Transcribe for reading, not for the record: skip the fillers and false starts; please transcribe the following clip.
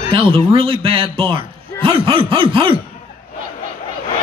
That was a really bad bark. Ho, ho, ho, ho!